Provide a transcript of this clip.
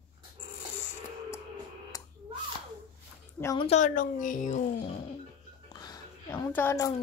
냥 사랑해요. 냥 사랑해요.